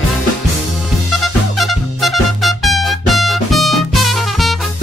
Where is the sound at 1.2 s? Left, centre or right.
Centre.